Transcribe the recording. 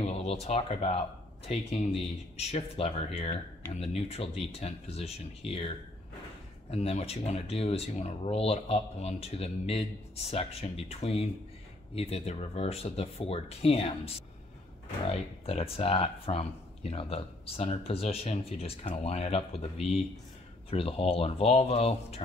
We'll talk about taking the shift lever here and the neutral detent position here. And then what you want to do is you want to roll it up onto the mid section between either the reverse or the forward cams, right, that it's at from, you know, the center position. If you just kind of line it up with a V through the hole in Volvo, turn.